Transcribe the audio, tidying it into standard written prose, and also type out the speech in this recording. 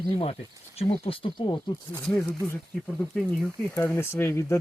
Піднімати. Чому поступово? Тут знизу дуже такі продуктивні гілки, хай вони своє віддадуть.